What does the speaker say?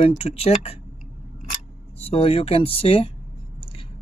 Going to check, so you can see.